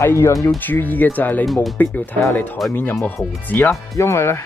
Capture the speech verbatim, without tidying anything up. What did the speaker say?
第二樣要注意嘅就係你務必要睇下你台面有冇毫子啦，因為咧。